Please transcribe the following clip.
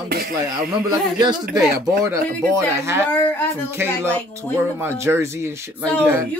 I'm just like, I remember like it was yesterday. I bought a hat from K-Luck to wear with my jersey and shit like that.